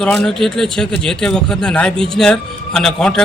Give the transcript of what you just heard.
રણનીતિ એટલી છે કે જે તે વખતના નાયબ ઇજનેર અને કોન્ટ્રાક્ટર.